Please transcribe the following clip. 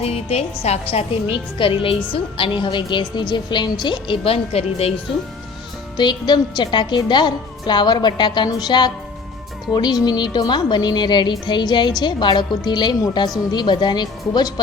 રીતે શાક સાથે મિક્સ કરી લઈશું અને હવે ગેસની જે ફ્લેમ છે એ બંધ કરી દઈશું. તો એકદમ ચટાકેદાર ફ્લાવર બટાકાનું શાક થોડી જ મિનિટોમાં બનીને રેડી થઈ જાય છે. બાળકોથી લઈ મોટા સુધી બધાને ખૂબ જ